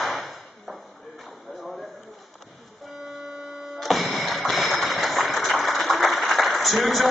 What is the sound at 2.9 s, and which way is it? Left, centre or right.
Buzzer, centre.